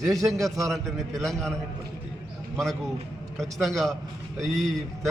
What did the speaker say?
Jayashankar sir అంటేనే తెలంగాణ అనేటువంటిది మనకు ఖచ్చితంగా ఈ.